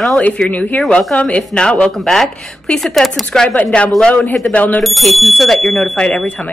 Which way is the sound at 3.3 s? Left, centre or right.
Centre.